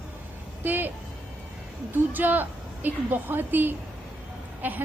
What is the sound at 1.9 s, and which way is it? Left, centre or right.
A woman's voice, right.